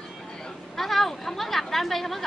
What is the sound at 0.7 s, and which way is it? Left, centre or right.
Speech, centre.